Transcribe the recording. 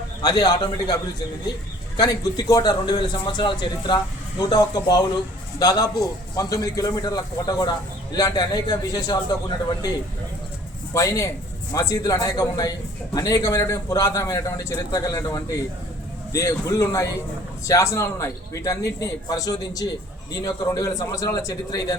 అదే ఆటోమేటిక్గా అభివృద్ధి చెందింది. కానీ గుత్తికోట 2000 సంవత్సరాల చరిత్ర, 101 బావులు, దాదాపు 19 కిలోమీటర్ల కోట కూడా, ఇలాంటి అనేక విశేషాలతో కూడినటువంటి పైనే మసీదులు అనేకం ఉన్నాయి. అనేకమైనటువంటి పురాతనమైనటువంటి చరిత్ర కలిగినటువంటి గుళ్ళు ఉన్నాయి, శాసనాలు ఉన్నాయి. వీటన్నిటిని పరిశోధించి దీని యొక్క 2000 సంవత్సరాల చరిత్ర ఇది.